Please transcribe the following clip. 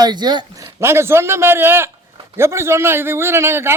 ஆயிடுச்சு. நாங்கள் சொன்ன மாதிரி எப்படி சொன்னோம், இது உயிரை நாங்கள்.